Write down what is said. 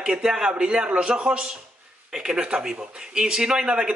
Que te haga brillar los ojos, es que no estás vivo. Y si no hay nada que